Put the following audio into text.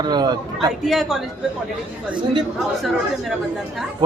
ITI college पे, polytechnic college Ausa road पे मेरा मतदान था।